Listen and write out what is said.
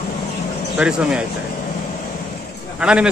ಸರಿ ಸ್ವಾಮಿ, ಆಯ್ತು. ಅಣ್ಣ, ನಿಮ್ಮ